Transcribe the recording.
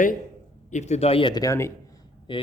İptidaiyedir. Yani.